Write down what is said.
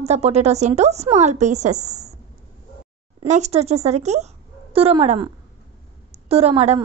The potatoes into small pieces. Next వచ్చేసరికి తురమడం. తురమడం.